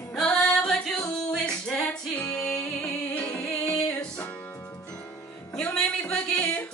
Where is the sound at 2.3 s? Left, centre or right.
Centre.